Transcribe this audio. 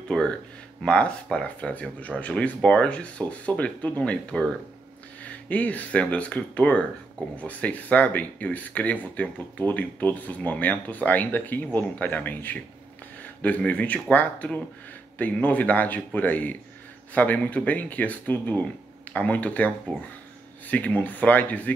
Mas, parafraseando Jorge Luis Borges, sou sobretudo um leitor. E, sendo escritor, como vocês sabem, eu escrevo o tempo todo, em todos os momentos, ainda que involuntariamente. 2024 tem novidade por aí. Sabem muito bem que estudo há muito tempo Sigmund Freud.